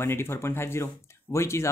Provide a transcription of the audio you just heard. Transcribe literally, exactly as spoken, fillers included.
one eighty four point five zero. वही चीज़।